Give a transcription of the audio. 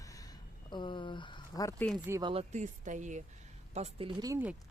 Гортензії волотистої Пастель Грін,